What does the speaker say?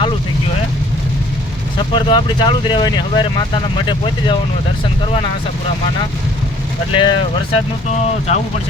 ચાલુ થઈ ગયો હે. સફર તો આપણી ચાલુ જ રહેવાની. સવારે માતાના મઢે પહોંચી જવાનું, દર્શન કરવાના આશાપુરા માના. એટલે વરસાદનું તો જવું પડશે.